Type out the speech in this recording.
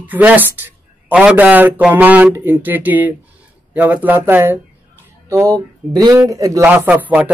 Request, order, command, entreaty यह बतलाता है। तो bring a glass of water।